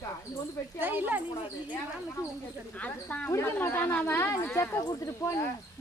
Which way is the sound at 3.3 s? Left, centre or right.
Left.